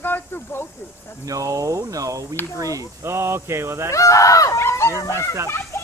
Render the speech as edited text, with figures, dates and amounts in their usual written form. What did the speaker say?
Going through both hoops. That's No, no, we agreed. Oh, okay, well that... You're messed up.